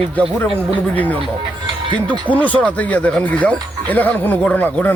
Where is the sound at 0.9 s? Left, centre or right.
Left.